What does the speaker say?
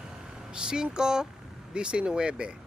5-19.